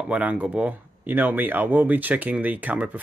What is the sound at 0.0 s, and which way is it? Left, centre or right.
Speech, centre.